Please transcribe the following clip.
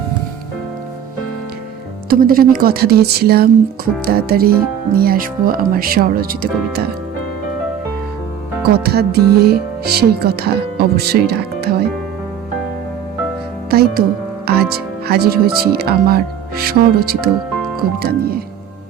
তোমাদের আমি কথা দিয়েছিলাম খুব তাড়াতাড়ি নিয়ে আসবো আমার স্বরচিত কবিতা। কথা দিয়ে সেই কথা অবশ্যই রাখতে হয়, তাই তো আজ হাজির হয়েছি আমার স্বরচিত কবিতা নিয়ে।